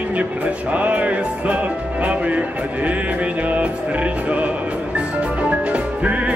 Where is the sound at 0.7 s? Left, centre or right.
Right.